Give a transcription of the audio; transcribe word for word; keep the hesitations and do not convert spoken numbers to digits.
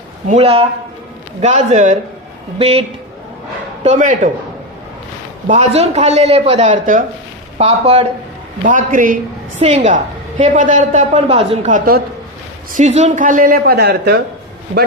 मुळा, गाजर, bit, tomato. भाजून खाल्लेले पदार्थ पापड, भाकरी, शेंगा हे पदार्थ आपण भाजून खातो. शिजून खाल्लेले पदार्थ.